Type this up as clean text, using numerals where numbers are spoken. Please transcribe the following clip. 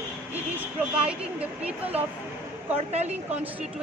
It is providing the people of Cortalim constituency.